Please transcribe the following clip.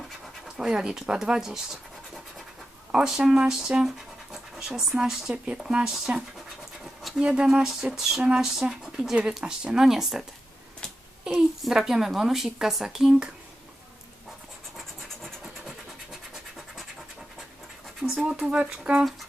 Twoja liczba 20, 18, 16, 15, 11, 13 i 19. No niestety. I drapiemy bonusik Kasa King. Złotóweczka.